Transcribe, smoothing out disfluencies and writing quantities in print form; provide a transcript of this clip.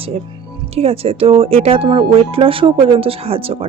ঠিক আছে, তো এটা তোমার ওয়েট লসেও পর্যন্ত সাহায্য করে।